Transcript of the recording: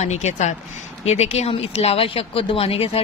के साथ। ये देखिए हम इस लावा शक को दबाने के साथ।